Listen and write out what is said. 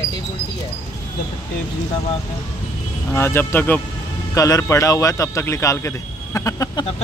Tape उल्टी है। जब तक टेप जिंदाबाद है। हाँ, जब तक कलर पड़ा हुआ है तब तक निकाल के दे। तब।